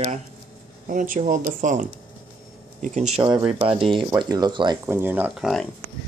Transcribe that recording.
Why don't you hold the phone? You can show everybody what you look like when you're not crying.